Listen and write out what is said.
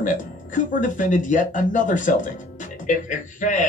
Cooper defended yet another Celtic. It's sad.